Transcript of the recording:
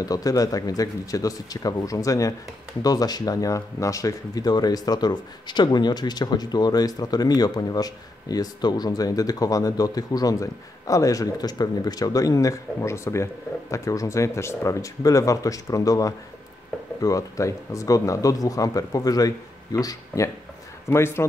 To tyle, tak więc jak widzicie, dosyć ciekawe urządzenie do zasilania naszych wideorejestratorów. Szczególnie oczywiście chodzi tu o rejestratory MIO, ponieważ jest to urządzenie dedykowane do tych urządzeń. Ale jeżeli ktoś pewnie by chciał do innych, może sobie takie urządzenie też sprawić, byle wartość prądowa była tutaj zgodna do 2 A, powyżej już nie. Z mojej strony.